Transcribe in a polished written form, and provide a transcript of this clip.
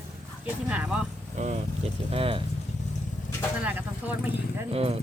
75 บ่ 75 ตลาดก็ต้องโทษมาอีกแล้วนี่.